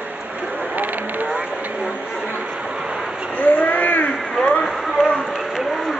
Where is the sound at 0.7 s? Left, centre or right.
Right.